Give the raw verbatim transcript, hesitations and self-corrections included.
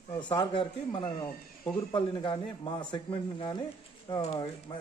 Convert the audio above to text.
Sir గారికి మన పొగురుపల్లిని కానీ మా సెగ్మెంట్ని కానీ.